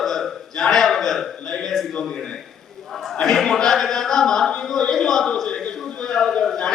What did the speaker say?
વગર, જાણ્યા વગર લઈ લે સીધો નિર્ણય. અહીં મોટા ગજાના માનવીનો એ જ વાંધો છે કે શું જોયા વગર, જાણ્યા.